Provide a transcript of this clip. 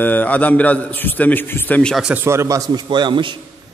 Adam biraz süslemiş, püslemiş, aksesuarı basmış, boyamış.